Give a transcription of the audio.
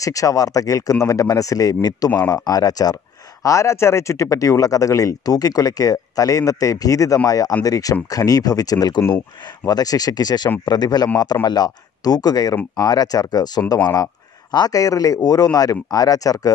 ശിക്ഷാവാർത്ത കേൾക്കുന്നവന്റെ മനസ്സിലെ മിത്തുമാണ് ആരാച്ചാർ. ആരാച്ചാരെ ചുറ്റിപ്പറ്റിയുള്ള കഥകളിൽ തൂക്കിക്കൊലയ്ക്ക് തലേന്നത്തെ ഭീതിതമായ അന്തരീക്ഷം ഘനീഭവിച്ച് നിൽക്കുന്നു. വധശിക്ഷയ്ക്ക് ശേഷം പ്രതിഫലം മാത്രമല്ല, തൂക്കുകയറും ആരാച്ചാർക്ക് സ്വന്തമാണ്. ആ കയറിലെ ഓരോ നാരും ആരാച്ചാർക്ക്.